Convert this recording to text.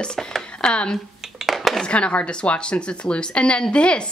This is kind of hard to swatch since it's loose. And then this